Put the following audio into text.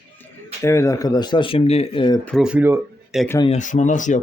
Evet arkadaşlar, şimdi Profilo ekran yansıtma nasıl yapılır?